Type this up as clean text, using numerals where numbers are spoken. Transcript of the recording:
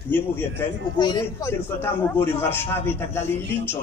Nie mówię ten u góry, tylko tam u góry w Warszawie i tak dalej liczą.